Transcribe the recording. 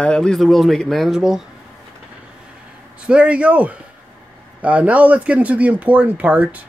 At least the wheels make it manageable. So there you go. Now let's get into the important part.